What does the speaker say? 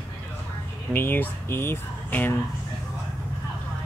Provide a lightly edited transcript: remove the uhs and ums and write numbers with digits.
New Year's Eve and.